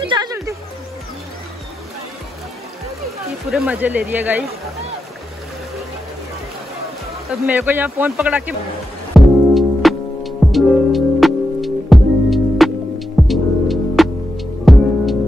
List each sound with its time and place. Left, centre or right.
0.0 s music: centre
3.4 s speech: centre
7.2 s speech: centre
9.1 s music: centre